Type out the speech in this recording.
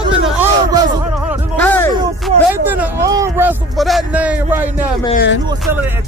Finna arm wrestle. Hey, they finna arm wrestle for that name right now, man. You gonna sell it at